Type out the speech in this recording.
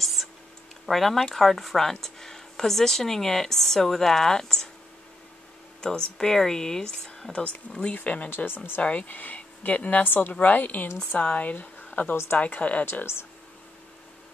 Right on my card front, positioning it so that those berries, or those leaf images, I'm sorry, get nestled right inside of those die cut edges.